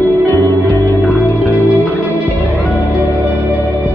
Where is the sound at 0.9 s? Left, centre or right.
Left.